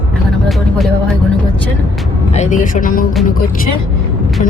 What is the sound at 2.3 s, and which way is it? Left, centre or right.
Speech, left.